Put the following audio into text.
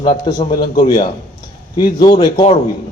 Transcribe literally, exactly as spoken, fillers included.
नाट्यसंमेलन करूया की जो रेकॉर्ड होईल.